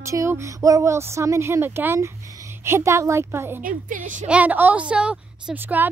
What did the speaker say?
2, where we'll summon him again, hit that like button. And finish him. And also subscribe.